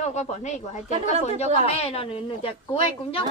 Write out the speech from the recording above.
Có bỏ này của hai cha có bỏ cho con mẹ nó nữa cha cô ấy cũng cho.